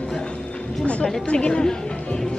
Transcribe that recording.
Sige na.